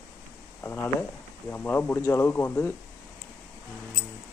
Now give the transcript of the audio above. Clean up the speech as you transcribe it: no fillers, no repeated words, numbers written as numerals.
அதனால் நம்மளால் முடிஞ்ச அளவுக்கு வந்து.